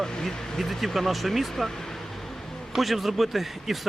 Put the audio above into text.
Візитівка нашого міста. Хочемо зробити і все.